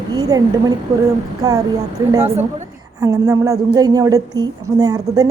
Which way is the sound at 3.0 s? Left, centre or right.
Centre.